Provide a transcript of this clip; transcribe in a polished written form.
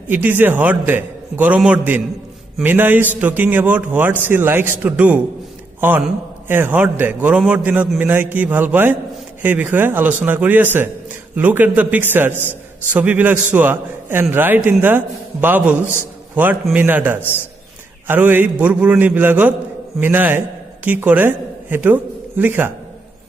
It is a hot day. গৰমৰ দিন। Mina is talking about what she likes to do on a hot day. গৰমৰ দিনত মীনাই কি ভাল পায়, সেই বিষয়ে আলোচনা কৰি আছে। Look at the pictures, ছবিবিলাক চোৱা, and write in the bubbles what Mina does. আৰু এই বুৰবুৰণিবিলাকত মীনাই কি কৰে সেইটো লিখা।